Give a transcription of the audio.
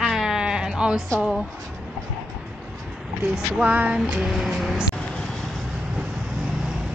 And also this one is.